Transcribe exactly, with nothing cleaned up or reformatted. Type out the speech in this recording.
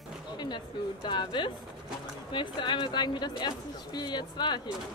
Schön, dass du da bist. Möchtest du einmal sagen, wie das erste Spiel jetzt war hier?